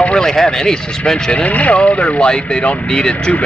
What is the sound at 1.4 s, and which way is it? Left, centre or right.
Speech, left.